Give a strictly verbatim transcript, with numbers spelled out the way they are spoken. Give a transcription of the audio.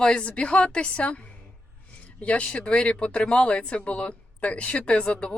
Збігатися. Я ще двері потримала, і це було те- ще те задоволення.